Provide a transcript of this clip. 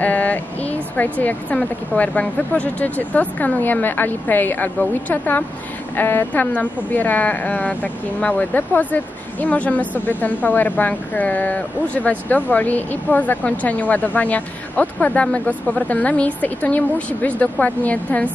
I słuchajcie, jak chcemy taki powerbank wypożyczyć, to skanujemy Alipay albo WeChata. Tam nam pobiera taki mały depozyt i możemy sobie ten powerbank używać do woli i po zakończeniu ładowania odkładamy go z powrotem na miejsce i to nie musi być dokładnie ten